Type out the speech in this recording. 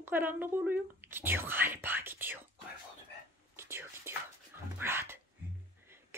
Karanlık oluyor. Gidiyor galiba, gidiyor. Kayboldu be. Gidiyor gidiyor. Murat.